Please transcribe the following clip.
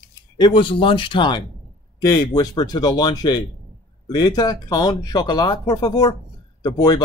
It was lunchtime. Gabe whispered to the lunch aide, "Leche con chocolate, por favor." The boy